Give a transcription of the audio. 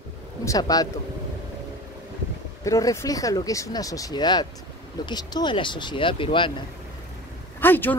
Un zapato. Pero refleja lo que es una sociedad, lo que es toda la sociedad peruana. Ay, yo